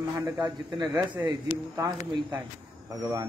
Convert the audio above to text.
ब्रह्मांड का जितने रस है जीव को कहाँ से मिलता है? भगवान।